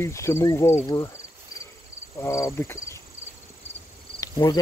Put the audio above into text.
Needs to move over because we're